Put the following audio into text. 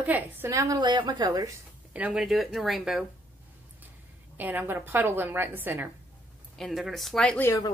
Okay, so now I'm going to lay out my colors, and I'm going to do it in a rainbow, and I'm going to puddle them right in the center, and they're going to slightly overlap.